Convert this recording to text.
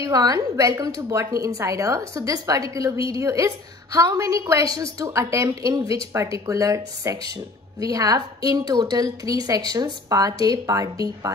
Everyone, welcome to Botany Insider. So this particular video is how many questions to attempt in which particular section. We have in total three sections, part A, part B, part